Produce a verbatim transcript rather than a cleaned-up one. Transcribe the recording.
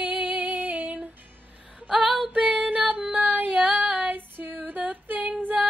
Open up my eyes to the things I